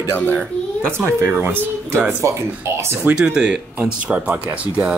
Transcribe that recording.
Down there. That's my favorite ones. They're fucking awesome. If we do the Unsubscribe podcast, you guys.